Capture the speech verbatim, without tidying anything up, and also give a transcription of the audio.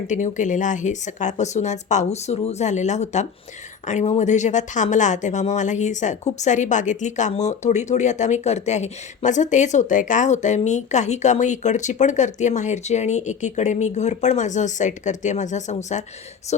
Continue केलेला आहे. सकाळपासून आज पाऊस सुरू झालेला होता आणि मग मध्ये जेव्हा थांबला तेव्हा मग मला ही सा खूप सारी बागेतली कामं थोडी थोडी आता मी करते आहे. माझं तेच होतं आहे, काय होतं आहे, मी काही कामं इकडची पण करते आहे माहेरची आणि एकीकडे मी घर पण माझं सेट करते आहे, माझा संसार. सो.